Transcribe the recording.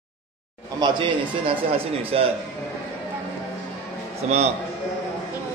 王宝静，你是男生还是女生？什么？